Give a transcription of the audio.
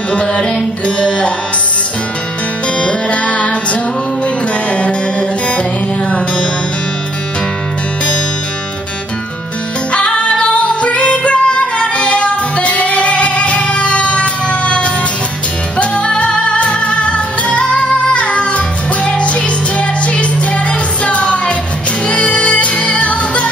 Blood and guts, but I don't regret a thing. I don't regret anything. But now, when she's dead, she's dead inside. Kill.